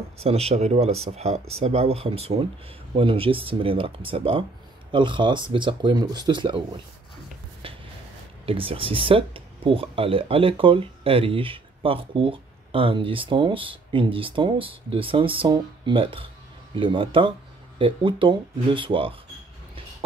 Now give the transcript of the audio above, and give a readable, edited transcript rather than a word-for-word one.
سنشتغل على الصفحة 57 وننجز التمرين رقم 7 الخاص بتقويم الأسدس الأول. L'exercice 7. Pour aller à l'école, Erige parcourt une distance de 500 mètres le matin et autant le soir.